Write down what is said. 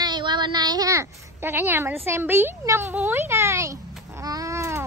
Qua bên đây ha, cho cả nhà mình xem bí năm muối đây.